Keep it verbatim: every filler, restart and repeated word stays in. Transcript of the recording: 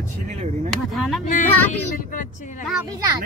अच्छी नहीं लग रही ना? बताना। नहीं, बिल्कुल अच्छी नहीं लग रही।